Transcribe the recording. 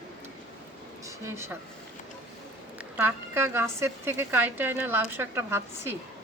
সেই স্বাদ। টাটকা গাছের থেকে কাইটা এনে লাউ শাকটা ভাজছি।